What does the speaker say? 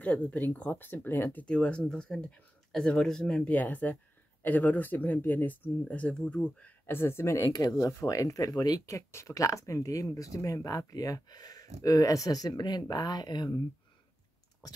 Angrebet på din krop simpelthen. Det var sådan, hvor skal altså hvor du simpelthen bliver, altså hvor du simpelthen bliver næsten, altså hvor du altså simpelthen angrebet og får anfald, hvor det ikke kan forklares med en læge, men du simpelthen bare bliver, altså simpelthen bare.